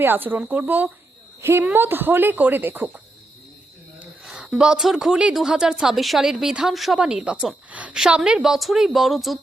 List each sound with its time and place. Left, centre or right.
0.0 s speech: right
1.4 s a woman's voice: right
4.2 s a woman's voice: centre
7.7 s a woman's voice: centre